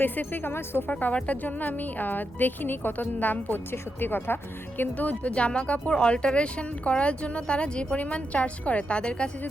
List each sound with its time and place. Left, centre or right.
0.0 s speech: left
0.9 s a woman's voice: left
4.8 s speech: left